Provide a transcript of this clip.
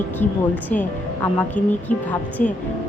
কি বলছে, আমাকে নিয়ে কি ভাবছে।